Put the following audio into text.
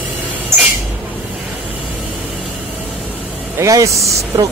Ya guys, truk.